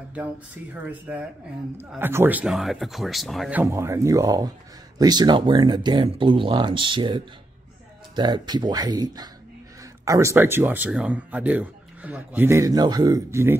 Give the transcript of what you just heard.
I don't see her as that, and of course not. Of course not. Come on, you all. At least you're not wearing a damn blue line shit that people hate. I respect you, Officer Young. I do. Likewise. You need to know who. You need.